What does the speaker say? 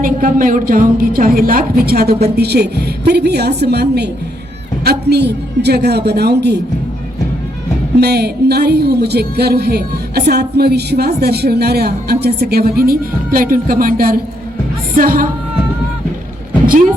कब मैं उड़ जाऊंगी, चाहे लाख बिछा दो बंदिशें, फिर भी आसमान में अपनी जगह बनाऊंगी। मैं नारी हूँ, मुझे गर्व है, असा आत्मविश्वास दर्शवणाऱ्या आमच्या सगळ्या भगिनी, platoon commander 6 GS.